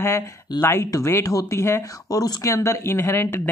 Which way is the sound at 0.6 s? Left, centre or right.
Left.